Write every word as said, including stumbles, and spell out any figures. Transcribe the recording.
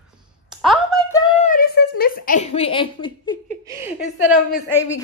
Oh my God, it says Miss Amy, Amy instead of Miss Amy.